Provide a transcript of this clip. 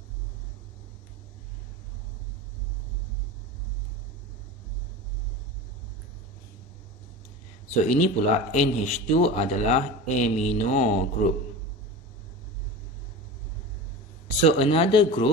So ini pula NH2 adalah amino group. So another group.